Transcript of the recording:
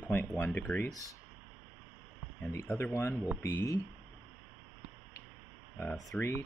0.1 degrees. And the other one will be 3